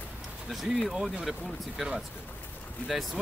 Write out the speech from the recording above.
Da živi ovdje u Republici Hrvatskoj i da je svoj